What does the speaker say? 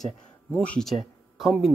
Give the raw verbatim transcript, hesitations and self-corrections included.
Musicie kombinować.